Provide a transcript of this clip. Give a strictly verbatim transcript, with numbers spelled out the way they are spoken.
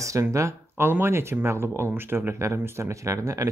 Əslində, Almaniya kimi məğlub olmuş dövlətlərin müstəmləkələrini ələ.